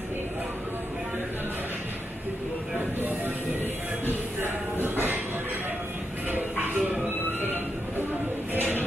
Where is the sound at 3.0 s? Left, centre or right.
Right.